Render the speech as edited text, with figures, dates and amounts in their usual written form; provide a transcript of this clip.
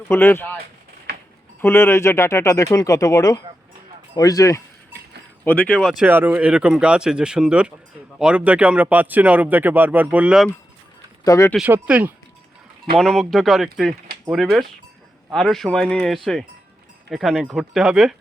ফুলের ফুলের এই যে ডাঁটাটা দেখুন কত বড়। ওই যে ওদিকেও আছে আরও এরকম গাছ, এই যে সুন্দর। অরূপদাকে আমরা পাচ্ছি না, অরূপদাকে বারবার বললাম। তবে এটি সত্যিই মনোমুগ্ধকর একটি পরিবেশ। আরও সময় নিয়ে এসে এখানে ঘুরতে হবে।